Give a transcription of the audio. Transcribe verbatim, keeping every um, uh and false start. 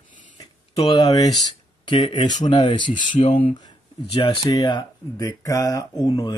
Toda vez que es una decisión ya sea de cada uno de